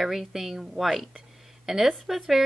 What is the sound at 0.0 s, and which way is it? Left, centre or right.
Speech, centre.